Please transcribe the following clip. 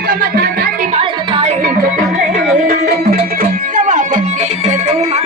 कमतासाठी माझ पायी. जवा बघतीस तू.